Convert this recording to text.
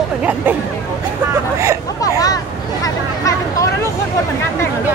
เหมือนงานแต่ง เขาบอกว่าถ่ายเป็นโต๊ะแล้วลูกวนๆเหมือนงานแต่งเหรอลูก